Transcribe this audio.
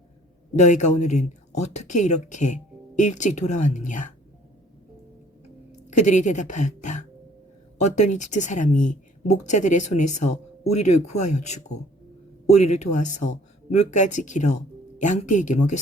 너희가 오늘은 어떻게 이렇게 일찍 돌아왔느냐? 그들이 대답하였다. 어떤 이집트 사람이 목자들의 손에서 우리를 구하여 주고 우리를 도와서 물까지 길어 양떼에게 먹였습니다.